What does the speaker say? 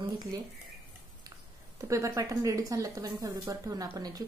घेतली. तर paper pattern ready झाला तर मेन फॅब्रिकवर ठेवून आपण याची.